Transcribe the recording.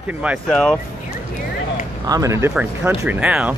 Myself. I'm in a different country now.